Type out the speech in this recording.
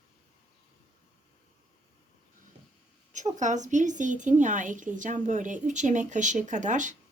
Çok az bir zeytinyağı ekleyeceğim. Böyle 3 yemek kaşığı kadar.